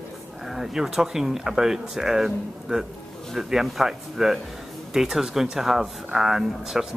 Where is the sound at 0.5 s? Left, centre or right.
Centre.